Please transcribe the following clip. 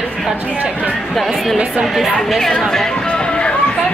Kaçını çekeyim. Da, să ne lăsăm chestiile să nu avem.